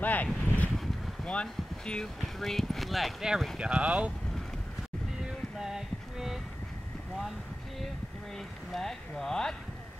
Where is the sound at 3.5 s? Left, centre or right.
Right.